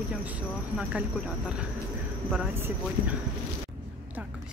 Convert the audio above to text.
Будем все на калькулятор брать сегодня. Так,